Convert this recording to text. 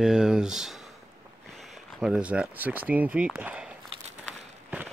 Is, what is that, 16 feet?